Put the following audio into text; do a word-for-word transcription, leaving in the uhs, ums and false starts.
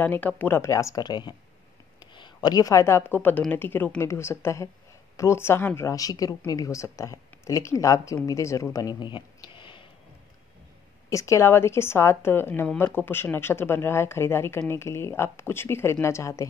दिलाने का पूरा प्रयास कर रहे हैं और ये फ़ायदा आपको पदोन्नति के रूप में भी हो सकता है, प्रोत्साहन राशि के रूप में भी हो सकता है, लेकिन लाभ की उम्मीदें ज़रूर बनी हुई हैं। इसके अलावा देखिए, सात नवंबर को पुष्य नक्षत्र बन रहा है। खरीदारी करने के लिए आप कुछ भी खरीदना चाहते हैं।